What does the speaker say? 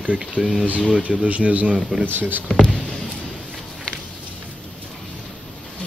Как это назвать, я даже не знаю полицейского.